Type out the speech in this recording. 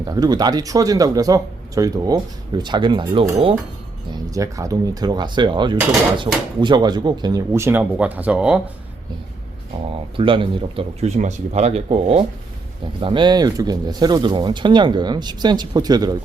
그리고 날이 추워진다고 그래서 저희도 이 작은 난로 이제 가동이 들어갔어요. 이쪽 오셔가지고 괜히 옷이나 뭐가 닿아서 불나는 일 없도록 조심하시기 바라겠고, 그 다음에 이쪽에 이제 새로 들어온 천냥금 10cm 포트에 들어있고.